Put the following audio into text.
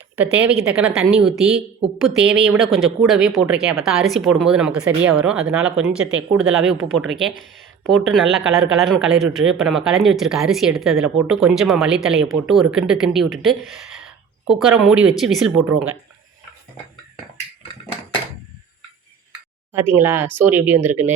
இப்போ தேவைக்கு தக்கன தண்ணி ஊற்றி உப்பு தேவையை விட கொஞ்சம் கூடவே போட்டிருக்கேன். பார்த்தா அரிசி போடும்போது நமக்கு சரியாக வரும். அதனால் கொஞ்சம் கூடுதலாகவே உப்பு போட்டிருக்கேன். போட்டு நல்லா கலர் கலர்னு கலரி விட்டுரு. இப்போ நம்ம களைஞ்சி வச்சுருக்க அரிசி எடுத்து அதில் போட்டு கொஞ்சமாக மல்லித்தழையை போட்டு ஒரு கிண்டு கிண்டி விட்டுட்டு குக்கரை மூடி வச்சு விசில் போட்டுருவோங்க. பார்த்தீங்களா சோறு எப்படி வந்திருக்குன்னு?